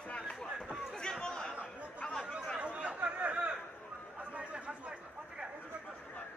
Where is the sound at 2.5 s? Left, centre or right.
Right.